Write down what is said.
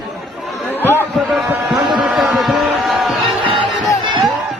শান্ত থাকতে হবে।